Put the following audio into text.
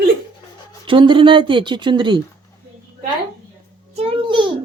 चुंदरी नाही ते, चिचुंदरी. काय?